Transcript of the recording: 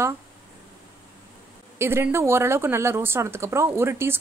இது ரெண்டும் ஓரளவுக்கு நல்லா ரோஸ்ட் ஆனதுக்கப்புறம் ஒரு டீஸ்பூன்.